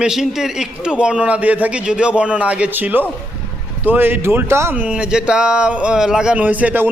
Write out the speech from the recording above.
মেশিনটির একটু বর্ণনা দিয়ে থাকি, যদিও বর্ণনা আগে ছিল। তো এই ঢোলটা যেটা লাগানো হয়েছে এটা।